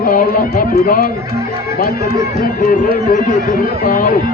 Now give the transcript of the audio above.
เอาละครับพี่น้อง มันจะเป็นเทียนอยู่หรือหมูอยู่หรือเปล่า